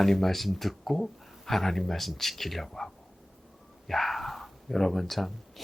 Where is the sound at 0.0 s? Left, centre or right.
Centre.